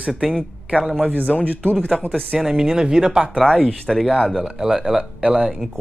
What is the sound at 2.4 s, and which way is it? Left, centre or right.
Speech, centre.